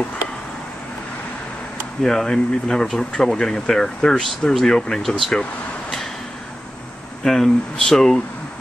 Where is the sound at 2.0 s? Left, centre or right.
Centre.